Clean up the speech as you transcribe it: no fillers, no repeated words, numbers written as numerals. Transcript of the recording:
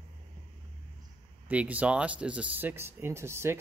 The exhaust is a 6 into 6.